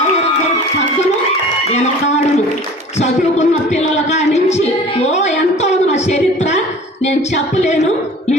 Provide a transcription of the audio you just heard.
తగ్గను, వెనకాడను. చదువుకున్న పిల్లల కాడి నుంచి ఎంతో ఉంది నా చరిత్ర, నేను చెప్పలేను.